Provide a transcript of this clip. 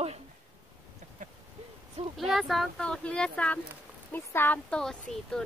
ເຫຼືອສອງໂຕ ເຫຼືອສາມ ມີສາມໂຕ ສີ່ໂຕ